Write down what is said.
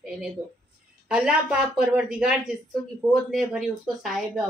रहने दो। अल्लाह पाक परवरदिगार जिसकी गोद ने भरी उसको साहिब।